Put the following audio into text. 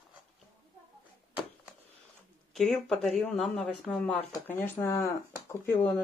Кирилл подарил нам на 8 марта. Конечно, купил он.